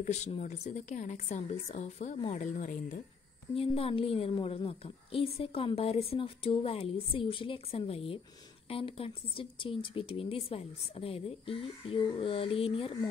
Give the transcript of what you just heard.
Regression models. ഇതൊക്കെയാണ് examples of model എന്ന് പറയുന്നത്. ഇനി എന്താണ് ലീനിയർ മോഡൽ നോക്കാം. Is a comparison of two values, usually x and y, and consistent change between these values. അതായത് ഈ ലീനിയർ.